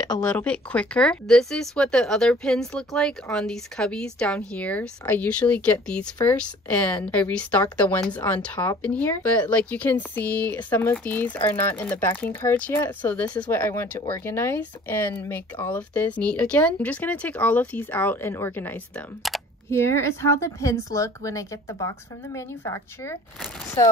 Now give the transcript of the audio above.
A little bit quicker. This is what the other pins look like on these cubbies down here. I usually get these first and I restock the ones on top in here. But like you can see, some of these are not in the backing cards yet. So this is what I want to organize and make all of this neat again. I'm just gonna take all of these out and organize them. Here is how the pins look when I get the box from the manufacturer. So